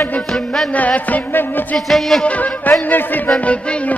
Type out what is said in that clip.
Çimene, çimenin çiçeği, ölür size mi diyor?